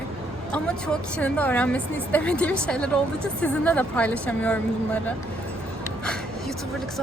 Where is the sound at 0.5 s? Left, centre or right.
Centre.